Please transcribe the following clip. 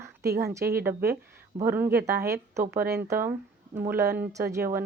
तिघांचेही डबे भरून घेत आहेत. तोपर्यंत मुलांचं जेवण.